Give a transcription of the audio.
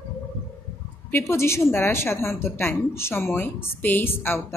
Preposition দ্বারা সাধারণত time, সময়, স্পেস, আওতা।